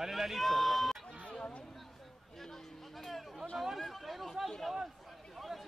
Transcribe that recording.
Dale, Lalito.